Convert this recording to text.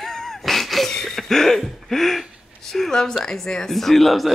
She loves Isaiah so much. She loves